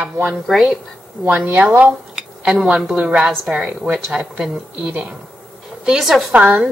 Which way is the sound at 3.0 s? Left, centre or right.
Centre.